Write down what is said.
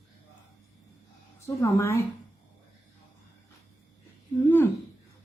ซุปหน่อไม้